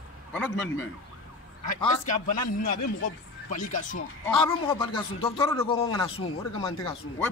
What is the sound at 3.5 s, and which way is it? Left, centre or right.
Speech, left.